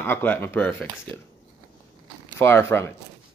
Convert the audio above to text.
Act like mi perfect still. Far from it.